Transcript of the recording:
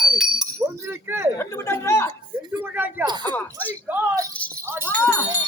உங்களுக்கு ரெண்டு பொண்டாட்டியா? ரெண்டு பொண்டாட்டியா? ஆமா. My God.